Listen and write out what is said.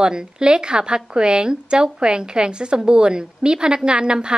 ນ ເລຂາພັກແຂວງ, ເຈົ້າແຂວງແຂວງໄຊສົມບູນ, ມີພະນັກງານນຳພ